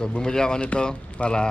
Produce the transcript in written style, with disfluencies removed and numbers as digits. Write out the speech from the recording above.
So bumili ako nito para